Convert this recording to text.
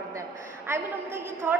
Them. I mean, उनका ये thought.